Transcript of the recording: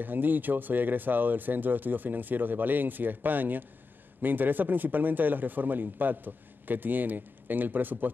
Han dicho, soy egresado del Centro de Estudios Financieros de Valencia, España. Me interesa principalmente de la reforma el impacto que tiene en el presupuesto.